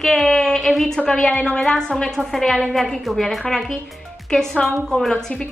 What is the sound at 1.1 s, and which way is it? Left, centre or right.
A woman's voice, centre.